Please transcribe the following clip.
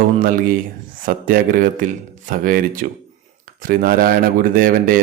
നൽകി സത്യാഗ്രഹത്തിൽ സഹകരിച്ചു. ശ്രീനാരായണ ഗുരുദേവന്റെ.